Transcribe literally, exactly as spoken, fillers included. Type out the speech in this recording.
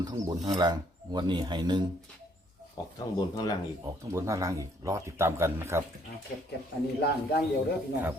ทั้งบนทั้งล่างงวันนี้ให้หนึ่ง ออกทั้งบนทั้งล่างอีก ออกทั้งบนทั้งล่างอีกรอติดตามกันนะครับ เอาเก็บเก็บอันนี้ล่างอย่างเดียวเด้อพี่น้อง ครับ